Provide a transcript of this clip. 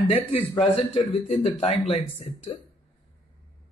That is presented within the timeline set.